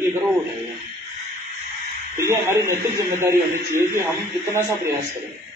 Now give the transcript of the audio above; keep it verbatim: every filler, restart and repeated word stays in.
करो, वो उठाएगा। तो ये हमारी नैतिक जिम्मेदारी होनी चाहिए कि हम इतना सा प्रयास करें।